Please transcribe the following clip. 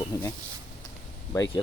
Hing nai. Bai khe.